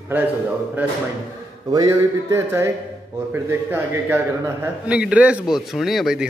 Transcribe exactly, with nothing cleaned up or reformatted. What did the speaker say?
Fresh हो जाओ, fresh mind. तो भाई अभी पीते हैं चाय और फिर देखते हैं आगे क्या करना है। उनकी ड्रेस बहुत सोहनी है भाई।